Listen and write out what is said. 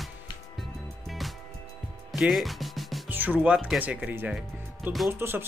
कि शुरुआत कैसे करी जाए। तो दोस्तों, सबसे